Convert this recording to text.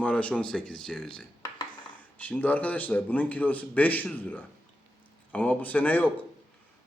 Maraş 18 cevizi. Şimdi arkadaşlar bunun kilosu 500 lira. Ama bu sene yok.